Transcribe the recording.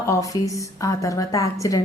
Office, ఆ తర్వాత accident.